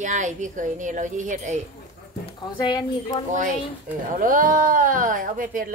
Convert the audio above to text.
อ้ายพี่เขยนี่เราสิเฮ็ดไอ้ ขอใส่อันนี้ก่อน ก้อย เออ เอาเลย เอาเผ็ดๆ